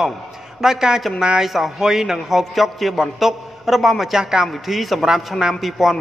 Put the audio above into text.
ង ដោយការចំណាយសោហ៊ុយនិងហូបចុកជាបន្ទុករបស់ម្ចាស់កម្មវិធីសម្រាប់ឆ្នាំ